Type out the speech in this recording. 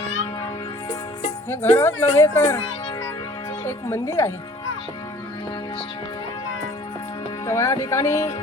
हे घरच नव्हे तर एक मंदिर आहे. तेव्हा या ठिकाणी.